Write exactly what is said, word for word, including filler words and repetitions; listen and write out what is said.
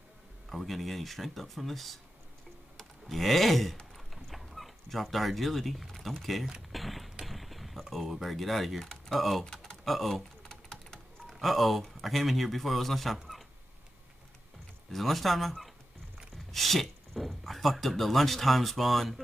Are we gonna get any strength up from this? Yeah! Dropped our agility. Don't care. Uh-oh, we better get outta here. Uh-oh. Uh-oh. Uh-oh. I came in here before it was lunchtime. Is it lunchtime now? Shit. I fucked up the lunchtime spawn.